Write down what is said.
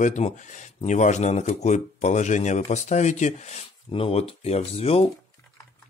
Поэтому неважно, на какое положение вы поставите. Ну вот я взвел.